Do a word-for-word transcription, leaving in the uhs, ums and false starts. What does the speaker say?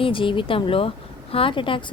మీ జీవితంలో heart attack.